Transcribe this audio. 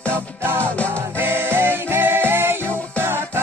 Топтала, гей, гей, ух.